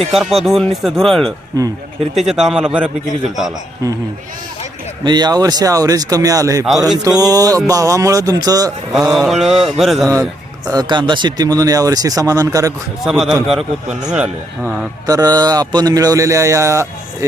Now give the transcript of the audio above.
ते करपा धुवून नुसतं धुराळलं तरी त्याच्यात आम्हाला बऱ्यापैकी रिझल्ट आला. म्हणजे यावर्षी ॲव्हरेज कमी आलंय, परंतु Average कमी, भावामुळे तुमचं भावामुळं बरं झालं. कांदा शेतीमधून यावर्षी समाधानकारक समाधानकारक उत्पन्न मिळाले. तर आपण मिळवलेल्या या.